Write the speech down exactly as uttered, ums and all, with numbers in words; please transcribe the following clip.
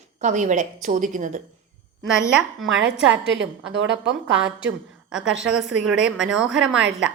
കവി ഇവിടെ ചോദിക്കുന്നത്. നല്ല മഴച്ചാറ്റലും അതോടൊപ്പം കാറ്റും കർഷക സ്ത്രീകളുടെ മനോഹരമായിട്ടുള്ള.